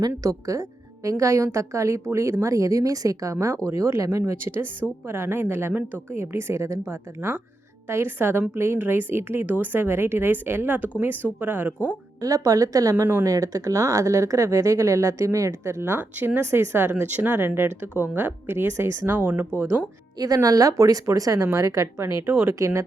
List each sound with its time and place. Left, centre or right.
0.2 s a woman's voice: right
3.7 s speech: right
4.3 s a woman's voice: right
6.1 s a woman's voice: right
12.2 s a woman's voice: right
20.1 s speech: right
22.5 s speech: right